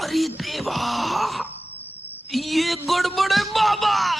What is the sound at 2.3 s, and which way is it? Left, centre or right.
A man's voice, centre.